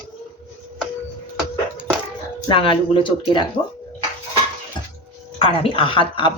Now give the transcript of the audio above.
রাঙা আলুগুলো চটকে রাখবো। আর আমি হাত।